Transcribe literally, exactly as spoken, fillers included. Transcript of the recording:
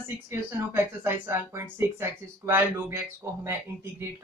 Six question of exercise seven point six x square log x को हमें integrate.